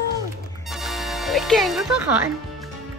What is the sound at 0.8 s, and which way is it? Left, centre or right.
Music, centre.